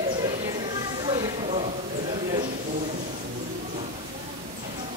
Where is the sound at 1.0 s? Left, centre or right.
Centre.